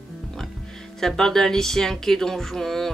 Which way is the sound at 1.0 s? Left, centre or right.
Centre.